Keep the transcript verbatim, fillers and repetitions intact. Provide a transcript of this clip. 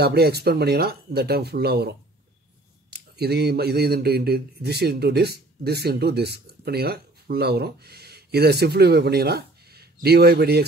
அப்படியே எக்ஸ்பேண்ட் பண்ணிங்கன்னா இந்த டேர்ம் ஃபுல்லாக வரும். இதையும் இது இது into into this into this this into this பண்ணிங்கன்னா ஃபுல்லாக வரும். இதை சிம்ப்ளிஃபை பண்ணிங்கன்னா dy by dx.